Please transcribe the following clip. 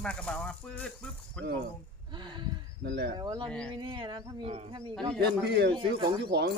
มากระบะมาปื๊ดปึ๊บขนของลง นั่นแหละ แต่ว่ารอบนี้ไม่แน่นะถ้ามี เช่นพี่ซื้อของซื้อของ